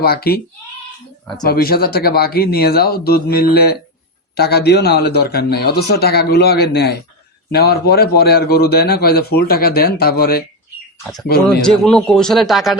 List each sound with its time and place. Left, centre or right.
0.0 s a man's voice: left
1.5 s a man's voice: left
11.6 s a man's voice: centre